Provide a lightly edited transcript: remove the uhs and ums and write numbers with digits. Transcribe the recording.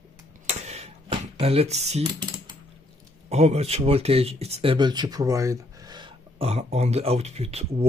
And let's see how much voltage it's able to provide on the output.